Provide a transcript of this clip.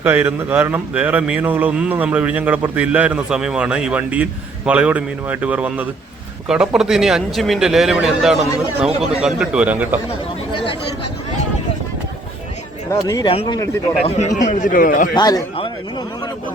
ആയിരുന്നു. കാരണം വേറെ മീനുകളൊന്നും നമ്മുടെ വിഴിഞ്ഞം കടപ്പുറത്ത് ഇല്ലായിരുന്ന സമയമാണ് ഈ വണ്ടിയിൽ വളയോട് മീനുമായിട്ട് ഇവർ വന്നത്. കടപ്പുറത്ത് ഇനി 5 മീനിന്റെ ലേലവിളി എന്താണെന്ന് നമുക്കൊന്ന് കണ്ടിട്ട് വരാം കേട്ടോ. നീ രണ്ടെണ്ണം എടുത്തിട്ടോടാ.